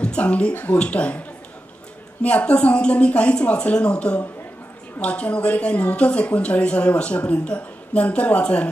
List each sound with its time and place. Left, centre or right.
0.0 s a woman's voice: centre
2.2 s a woman's voice: centre